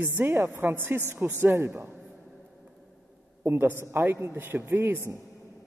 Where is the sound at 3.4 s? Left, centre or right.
Right.